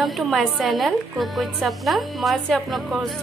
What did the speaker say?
Welcome to my channel Cook with Sapna. মই আজি আপোনালোকৰ।